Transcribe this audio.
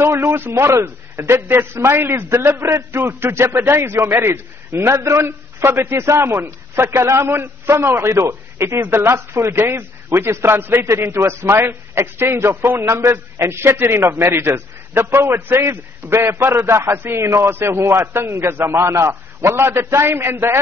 So loose morals that their smile is deliberate to jeopardize your marriage. Nadrun fabtisamun fakalamun famaw'idu. It is the lustful gaze which is translated into a smile, exchange of phone numbers and shattering of marriages. The poet says, Be parda hasino se hua tang zamana. Wallah, the time and the